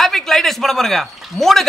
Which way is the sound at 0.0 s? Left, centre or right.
Centre.